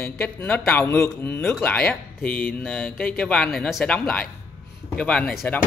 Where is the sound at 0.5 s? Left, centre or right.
Centre.